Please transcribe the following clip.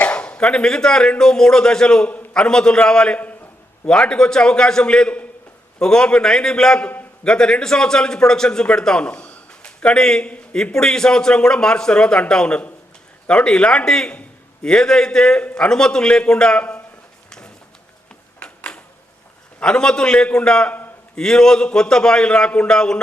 కానీ మిగతా 2, 3 దశలు అనుమతులు రావాలి, వాటికి వచ్చే అవకాశం లేదు. ఒకవైపు 9 బ్లాక్ గత 2 సంవత్సరాల నుంచి ప్రొడక్షన్ చూపెడతా ఉన్నాం, కానీ ఇప్పుడు ఈ సంవత్సరం కూడా మార్చి తర్వాత అంటా ఉన్నారు. కాబట్టి ఇలాంటి ఏదైతే అనుమతులు లేకుండా ఈరోజు కొత్త బాయిలు రాకుండా ఉన్న.